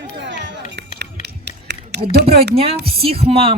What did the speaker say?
Доброго дня всіх мам.